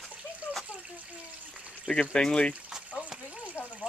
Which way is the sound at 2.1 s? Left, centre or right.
Centre.